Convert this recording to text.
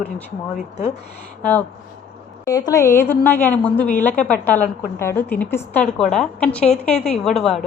గురించి మోవిత్ చేతిలో ఏది ఉన్నా కానీ ముందు వీళ్ళకే పెట్టాలనుకుంటాడు, తినిపిస్తాడు కూడా, కానీ చేతికైతే ఇవ్వడు వాడు.